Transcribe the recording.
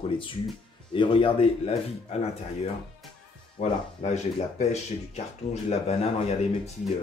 Collé dessus. Et regardez la vie à l'intérieur. Voilà, là j'ai de la pêche, j'ai du carton, j'ai de la banane. Regardez mes petits